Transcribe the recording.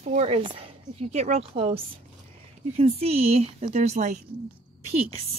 Four is, if you get real close, you can see that there's like peaks.